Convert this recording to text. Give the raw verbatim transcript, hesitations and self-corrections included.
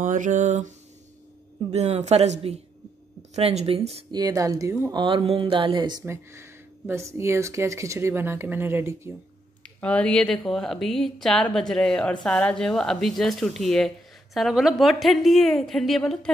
और फरसबी, French beans ये डाल दी हूँ और मूंग दाल है इसमें। बस ये उसकी आज खिचड़ी बना के मैंने रेडी की हूँ। और ये देखो अभी चार बज रहे हैं और सारा जो है वो अभी जस्ट उठी है। सारा बोलो बहुत ठंडी है, ठंडी है बोलो।